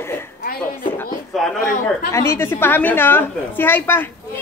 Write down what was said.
So I know they work. Andito si Pahamin, oh. Si hi pa.